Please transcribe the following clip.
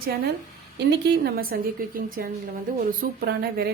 Channel. இன்னைக்கு நம்ம Sanjay cooking சேனலில் வந்து ஒரு சூப்பரான